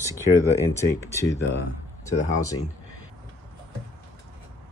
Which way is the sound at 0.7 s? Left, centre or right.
Centre.